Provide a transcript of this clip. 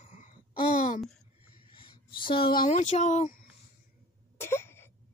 So I want y'all.